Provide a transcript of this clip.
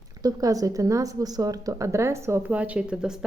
То вказуйте назву сорту, адресу, оплачуйте доставку.